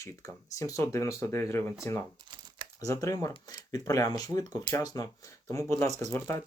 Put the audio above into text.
Щітка. 799 гривень ціна за тример. Відправляємо швидко, вчасно. Тому, будь ласка, звертайтеся.